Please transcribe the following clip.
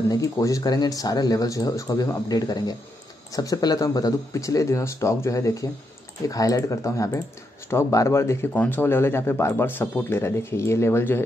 करने की कोशिश करेंगे। सारे लेवल जो है उसको भी हम अपडेट करेंगे। सबसे पहले तो मैं बता दूं, पिछले दिनों स्टॉक जो है देखिए एक हाईलाइट करता हूँ यहाँ पे, स्टॉक बार बार देखिए कौन सा लेवल है जहाँ पे बार बार सपोर्ट ले रहा है। देखिए ये लेवल जो है।